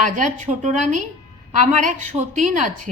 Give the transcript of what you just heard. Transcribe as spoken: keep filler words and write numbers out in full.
রাজার ছোট রানী, আমার এক সতীন আছে।